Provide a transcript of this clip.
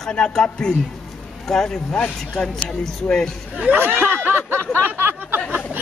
Gana ka pele ka re vat ka ntsha letswele.